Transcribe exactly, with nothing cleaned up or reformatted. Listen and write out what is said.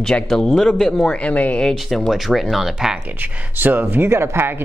Inject a little bit more M A H than what's written on the package. So if you got a package